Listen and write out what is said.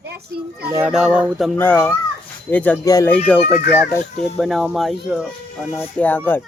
એટલે હવે હું તમને એ જગ્યાએ લઈ જાઉં કે જ્યાં આગળ સ્ટેજ બનાવવામાં આવી છે અને ત્યાં આગળ.